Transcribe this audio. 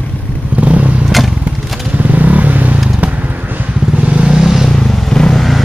(no speech)